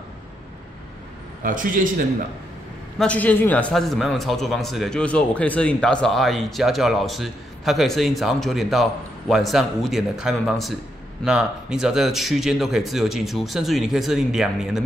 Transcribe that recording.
区间性的密码。那区间性密码它是怎么样的操作方式呢？就是说我可以设定打扫阿姨、家教老师，它可以设定早上9点到晚上5点的开门方式。那你只要这个区间都可以自由进出，甚至于你可以设定2年的。